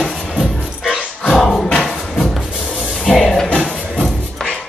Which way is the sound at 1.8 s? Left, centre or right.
Centre.